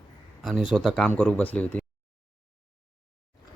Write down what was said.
आणि स्वतः काम करूक बसली होती.